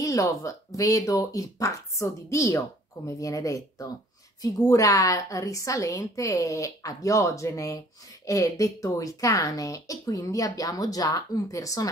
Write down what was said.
Krylov vedo il pazzo di Dio, come viene detto, figura risalente a Diogene, detto il cane, e quindi abbiamo già un personaggio.